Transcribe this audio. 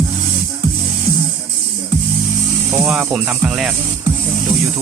เพราะว่าผมทำครั้งแรก ดู YouTube.